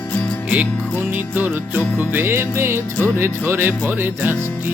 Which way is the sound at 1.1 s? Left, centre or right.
Right.